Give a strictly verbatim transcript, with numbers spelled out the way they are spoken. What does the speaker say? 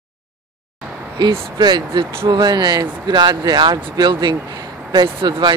Ispred čuvene zgrade Arts Building petsto dvadeset.